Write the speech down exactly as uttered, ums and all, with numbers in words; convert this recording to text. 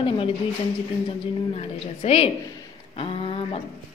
मैले दुई चम्ची तिन चम्ची नुन हालेर चाहिँ।